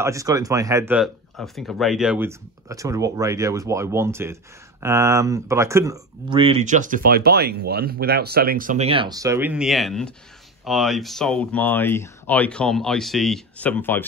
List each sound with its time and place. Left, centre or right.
0.0 s speech: centre